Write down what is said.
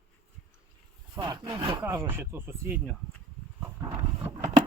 Так, ну покажу ще цю сусідню.